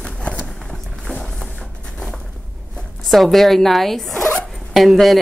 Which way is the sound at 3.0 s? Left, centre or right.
Centre.